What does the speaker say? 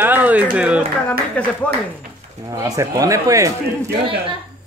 Dice. Me gustan a mí que se ponen. Ah, se pone pues.